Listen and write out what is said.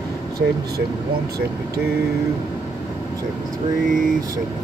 70, 71, 72, 73, 74.